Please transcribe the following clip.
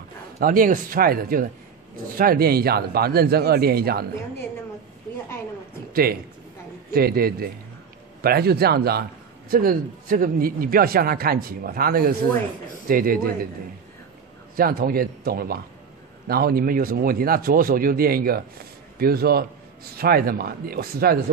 然后练个 stride，就是 stride 练一下子，把认真二练一下子。不要练那么，不要爱那么久。对，对对对，本来就这样子啊。这个你不要向他看齐嘛，他那个是，对对对对对，这样同学懂了吧？然后你们有什么问题？那左手就练一个，比如说 stride 嘛，stride 是。